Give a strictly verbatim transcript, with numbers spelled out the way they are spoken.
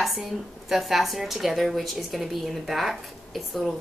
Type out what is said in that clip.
Fasten the fastener together, which is gonna be in the back. It's a little